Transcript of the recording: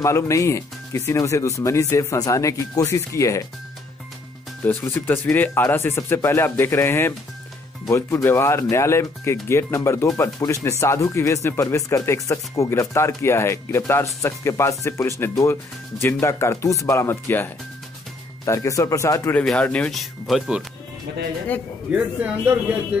मालूम नहीं है, किसी ने उसे दुश्मनी से फंसाने की कोशिश की है। तो एक्सक्लूसिव तस्वीरें आरा से सबसे पहले आप देख रहे हैं। भोजपुर व्यवहार न्यायालय के गेट नंबर 2 पर पुलिस ने साधु की वेश में प्रवेश करते एक शख्स को गिरफ्तार किया है। गिरफ्तार शख्स के पास से पुलिस ने 2 जिंदा कारतूस बरामद किया है। Tarkeshwar Prasad, today Bihar news, Bhojpur. एक गेट से अंदर गया।